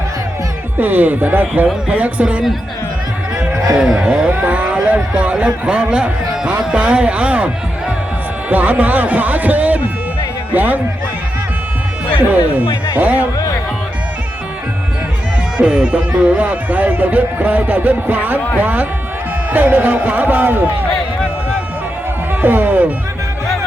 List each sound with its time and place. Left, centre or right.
0.8 s speech: right
3.8 s speech: centre
4.3 s a sound: right
5.1 s speech: centre
13.0 s speech: right
15.5 s speech: centre; by 20.6 s right
22.3 s music: right